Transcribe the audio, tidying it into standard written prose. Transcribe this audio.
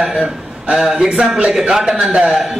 Example like a cotton and